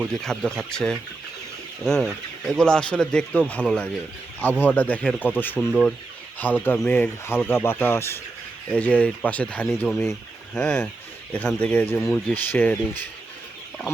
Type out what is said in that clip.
মুরগি খাদ্য খাচ্ছে। হ্যাঁ, এগুলো আসলে দেখতেও ভালো লাগে। আবহাওয়াটা দেখেন কত সুন্দর, হালকা মেঘ, হালকা বাতাস। এই যে এর পাশে ধানি জমি, হ্যাঁ, এখান থেকে যে মুরগির শেড।